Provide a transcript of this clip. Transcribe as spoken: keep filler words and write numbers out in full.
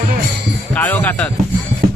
काळोखातच.